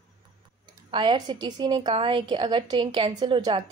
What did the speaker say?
IRCTC ने कहा है कि अगर ट्रेन कैंसिल हो जाती।